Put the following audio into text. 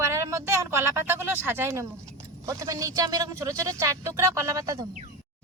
কড়াইয়ের মধ্যে এখন কলা পাতাগুলো সাজাই নেবো। প্রথমে নিচে আমি এরকম ছোটো ছোটো 4 টুকরা কলা পাতা দেবো।